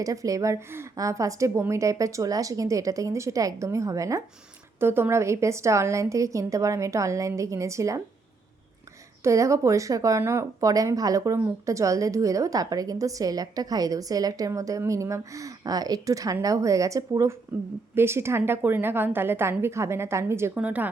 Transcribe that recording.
এটা ফ্লেভার ফার্স্টে বমি টাইপের চলে আসে, কিন্তু এটাতে কিন্তু সেটা একদমই হবে না। তো তোমরা এই পেস্টটা অনলাইন থেকে কিনতে পারো, আমি এটা অনলাইন দিয়ে কিনেছিলাম। তো এই দেখো পরিষ্কার করানোর পরে আমি ভালো করে মুখটা জল দিয়ে ধুয়ে দেবো, তারপরে কিন্তু সেরেলাকটা খাইয়ে দেবো। সেরেলাকটার মধ্যে মিনিমাম একটু ঠান্ডাও হয়ে গেছে, পুরো বেশি ঠান্ডা করি না, কারণ তাহলে তানভি খাবে না। তানভি যে কোনো